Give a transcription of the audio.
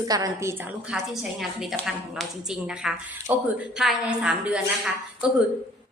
การันตีจากลูกค้าที่ใช้งานผลิตภัณฑ์ของเราจริง ๆนะคะ ก็คือภายใน 3 เดือนนะคะ ก็คือ